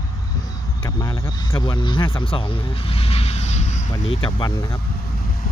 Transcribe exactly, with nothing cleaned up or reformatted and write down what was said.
กลับมาแล้วครับ ขบวน ห้าสามสอง นะฮะ วันนี้กลับวันนะครับ